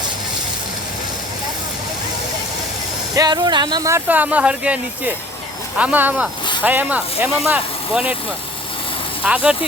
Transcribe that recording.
એ અરુણ, આમાં માર તો, આમાં હળગે નીચે. આમાં, આમાં, હા, એમાં, એમાં માર, બોનેટમાં આગળથી.